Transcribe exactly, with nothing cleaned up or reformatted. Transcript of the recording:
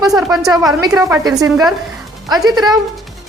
उपसरपंच वाल्मिकराव पाटील सिनगर, अजितराव.